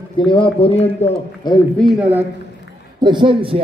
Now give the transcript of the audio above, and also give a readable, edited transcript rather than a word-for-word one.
Que le va poniendo el fin a la presencia.